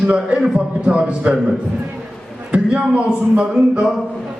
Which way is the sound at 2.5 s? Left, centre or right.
Right.